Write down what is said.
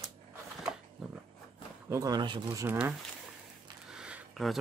Dobra. Pudełko na razie odłożymy. Klawiatura.